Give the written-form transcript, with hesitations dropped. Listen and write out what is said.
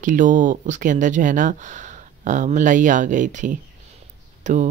Kilo उसके अंदर जो है ना मलाई आ गई थी। तो।